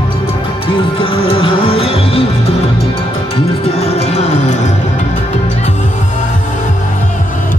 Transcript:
You've got a higher, you've got a higher.